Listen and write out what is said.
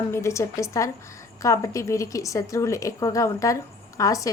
మీద చెప్పేస్తారు. కాబట్టి వీరికి శత్రువులు ఎక్కువగా ఉంటారు. ఆశ.